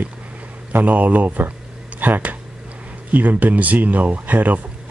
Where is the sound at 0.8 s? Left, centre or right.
Right.